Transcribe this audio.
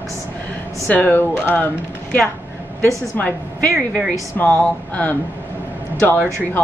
So yeah, this is my very, very small Dollar Tree haul.